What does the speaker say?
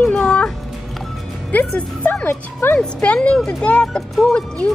More. This is so much fun spending the day at the pool with you.